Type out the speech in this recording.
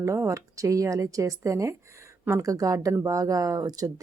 Work చేయాలి. చేస్తేనే మనకు గార్డెన్ బాగా వచ్చుద్ది.